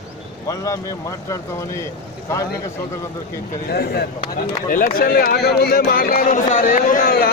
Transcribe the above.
మళ్ళా మేము మాట్లాడతామని కార్మిక సోదరులందరికీ తెలియజేస్తున్నాం. ఎలక్షన్లు కాకముందే మాట్లాడు సార్, ఏమున్నా.